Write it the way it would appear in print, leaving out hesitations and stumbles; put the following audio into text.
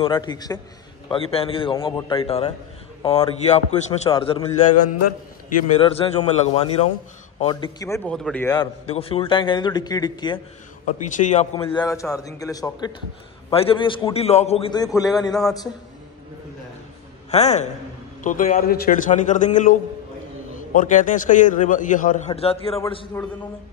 हो रहा है ठीक से, बाकी पहन के दिखाऊंगा, बहुत टाइट आ रहा है। और ये आपको इसमें चार्जर मिल जाएगा अंदर। ये मिरर्स हैं जो मैं लगवा नहीं रहा हूँ। और डिक्की भाई बहुत बढ़िया है यार, देखो फ्यूल टैंक है नहीं तो डिक्की डिक्की है। और पीछे ही आपको मिल जाएगा चार्जिंग के लिए सॉकेट। भाई जब ये स्कूटी लॉक होगी तो ये खुलेगा नहीं ना हाथ से, हैं तो यार ये छेड़छाड़ी कर देंगे लोग। और कहते हैं इसका ये हट जाती है रबड़ सी थोड़े दिनों में।